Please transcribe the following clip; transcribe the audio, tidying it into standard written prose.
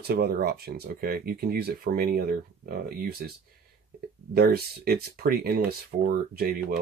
Of other options, okay? You can use it for many other uses. It's pretty endless for JBWeld.